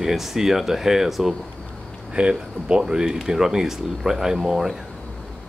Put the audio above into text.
You can see the hair also, hair bald already. He's been rubbing his right eye more, right?